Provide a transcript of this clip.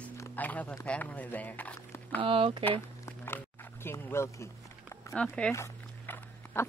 I have a family there. Oh, okay. King Wilkie. Okay. I